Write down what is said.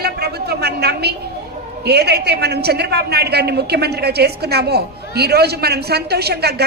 ప్రభుత్వం అని నమ్మి ఏదైతే మనం చంద్రబాబు నాయుడు గారిని ముఖ్యమంత్రిగా చేసుకున్నామో ఈ రోజు మనం సంతోషంగా.